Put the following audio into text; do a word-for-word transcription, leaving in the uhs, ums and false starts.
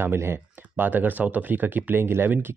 शामिल हैं। बात अगर साउथ अफ्रीका की प्लेइंग इलेवन की।